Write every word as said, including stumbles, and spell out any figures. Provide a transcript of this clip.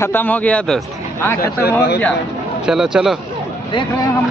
खत्म हो गया दोस्त? हाँ खत्म हो गया। चलो चलो। देख रहे हैं हम।